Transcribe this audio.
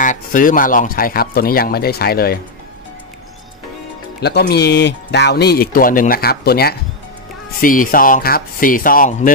ซื้อมาลองใช้ครับตัวนี้ยังไม่ได้ใช้เลย แล้วก็มีดาวนี่อีกตัวหนึ่งนะครับตัวเนี้ย4ซองครับ4ซอง